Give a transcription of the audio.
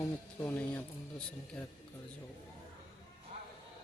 મિત્રો, અને અહીંયા પણ દર્શન ક્યારેક કરજો.